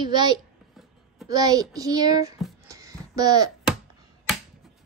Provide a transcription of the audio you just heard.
Right here, but.